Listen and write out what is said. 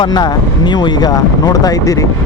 ನೀವು ಈಗ ನೋಡ್ತಾ ಇದ್ದೀರಿ.